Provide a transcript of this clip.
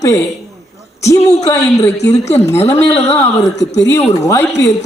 திமுக இன்றைக்கு இருக்க நிலைமையில தான் அவருக்கு பெரிய ஒரு வாய்ப்பு.